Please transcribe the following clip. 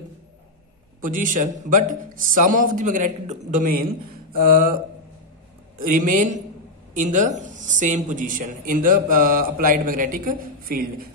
Position, but some of the magnetic domain remain in the same position in the applied magnetic field.